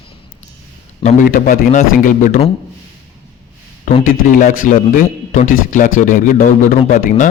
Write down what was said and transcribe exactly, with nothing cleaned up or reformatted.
நம்மக்கிட்ட பார்த்தீங்கன்னா single bedroom twenty three லேக்ஸ்லேருந்து twenty six lakhs வரையும் இருக்குது. டபுள் பெட்ரூம் பார்த்தீங்கன்னா.